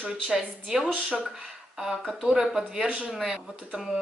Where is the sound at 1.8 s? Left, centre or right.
Centre.